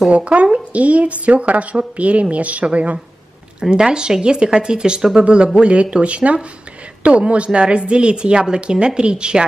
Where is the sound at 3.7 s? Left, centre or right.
Right.